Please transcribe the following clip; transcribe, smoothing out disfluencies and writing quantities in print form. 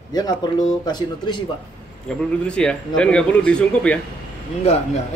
Dia nggak perlu kasih nutrisi, Pak. Nggak perlu nutrisi ya? Dan nggak perlu disungkup ya? Enggak.